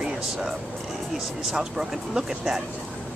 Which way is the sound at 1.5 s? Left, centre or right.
Centre.